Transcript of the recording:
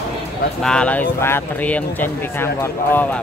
បាទឥឡូវសេវាត្រៀមចេញពីខាងវត្តល្អបាទ។